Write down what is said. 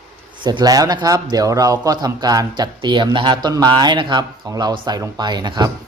เสร็จแล้วนะครับ เดี๋ยวเราก็ทำการจัดเตรียมนะฮะต้นไม้นะครับของเราใส่ลงไปนะครับ